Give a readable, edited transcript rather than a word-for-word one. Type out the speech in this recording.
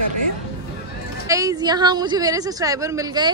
Guys यहाँ मुझे मेरे सब्सक्राइबर मिल गए।